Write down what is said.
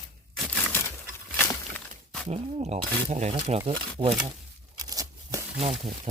ออกไปอยู่ทางใดเนาะพี่น้องก็อวยครับ นอนเถอะ